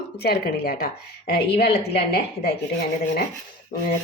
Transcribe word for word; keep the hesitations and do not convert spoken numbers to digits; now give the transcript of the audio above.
ചേർക്കണില്ല കേട്ടോ. ഈ വെള്ളത്തിൽ തന്നെ ഇതാക്കിയിട്ട് ഞാനിതിങ്ങനെ.